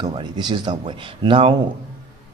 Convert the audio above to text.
Recovery. This is the way. Now.